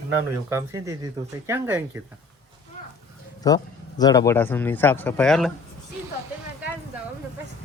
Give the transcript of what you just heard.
નાનું એવું કામ સીધી દીધું છે. ક્યાં ગયા અંકિતા? તો જડા બડા સમની સાફ સફાઈ હાલે. સીધો તમે કામ જાઓ અમને પછી.